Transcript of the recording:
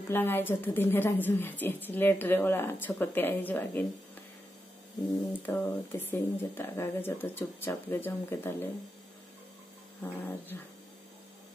Lang ai joto din rang jomia chi late re ola chokote ai hijo agin। तो तिसिंग जता कागे जतो चुपचाप गे जम के दाले। और।